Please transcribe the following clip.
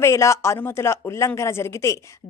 వేళ అనుమతుల ఉల్లంఘన జరిగితే.